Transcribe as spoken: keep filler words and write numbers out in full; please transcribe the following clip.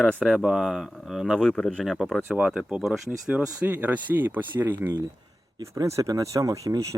Зараз треба е, на випередження попрацювати по борошнистій роси, росі і по сірій гнілі. І в принципі на цьому хімічні.